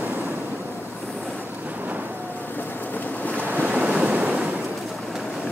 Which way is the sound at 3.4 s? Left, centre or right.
Right.